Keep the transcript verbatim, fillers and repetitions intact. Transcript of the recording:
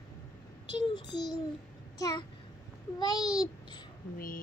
Ching ching. Rape.